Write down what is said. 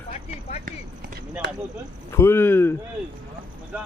फुल.